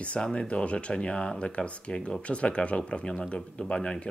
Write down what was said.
Wpisany do orzeczenia lekarskiego przez lekarza uprawnionego do badań.